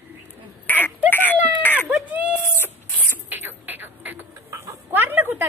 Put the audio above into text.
ಕೊರ್ಲು.